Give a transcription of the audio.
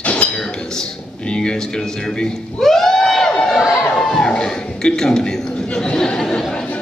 To a therapist. Do you guys go to therapy? Okay, good company then.